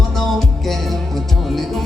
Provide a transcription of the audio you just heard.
น้องแก้วเจ้าลืม